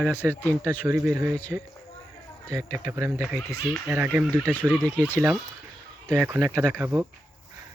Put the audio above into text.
গাছের তিনটা ছড়ি বের হয়েছে, তো একটা একটা করে আমি দেখাইতেছি। এর আগে আমি দুইটা ছড়ি দেখিয়েছিলাম, তো এখন একটা দেখাবো।